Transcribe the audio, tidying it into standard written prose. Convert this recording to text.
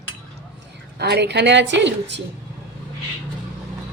আর এখানে আছে লুচি।